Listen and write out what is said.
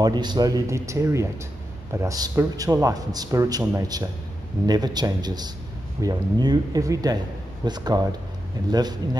Bodies slowly deteriorate, but our spiritual life and spiritual nature never changes. We are new every day with God and live in